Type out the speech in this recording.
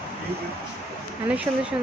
অনেক সুন্দর সুন্দর।